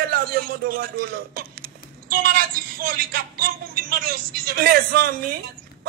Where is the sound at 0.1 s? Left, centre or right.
Right.